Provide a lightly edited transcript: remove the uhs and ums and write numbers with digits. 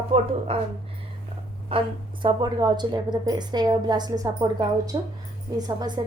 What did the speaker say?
Support కావచ్చు, లేకపోతే శ్రేయోభిలాషుల support కావచ్చు, మీ సమస్య.